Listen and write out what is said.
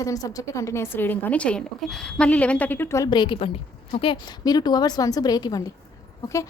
చదివిన subject continuous reading కానీ చేయండి. ఓకే, మళ్ళీ 11:30 to 12 break ఇవ్వండి. ఓకే, మీరు 2 hours once break ఇవ్వండి. ఓకే.